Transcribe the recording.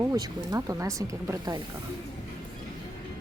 На тонесеньких бретельках.